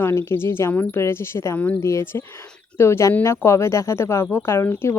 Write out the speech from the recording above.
অনেকে যে যেমন পেরেছে সে তেমন দিয়েছে। তো জানি না কবে দেখাতে পারবো, কারণ কি।